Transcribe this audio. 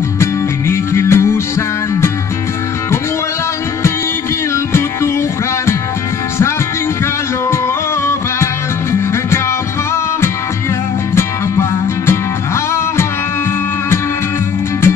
Kinikilusan, kung walang tigil tutukan sa ating kalooban, ang kapayapaan.